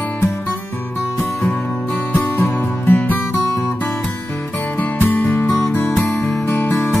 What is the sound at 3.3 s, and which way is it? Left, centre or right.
Music, left.